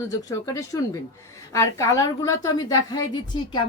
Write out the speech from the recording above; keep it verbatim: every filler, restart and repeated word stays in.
মনোযোগ সহকারে শুনবেন। আর কালারগুলো তো আমি দেখাই দিচ্ছি কেমন।